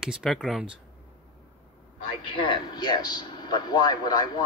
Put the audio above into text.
His background. I can, yes, but why would I want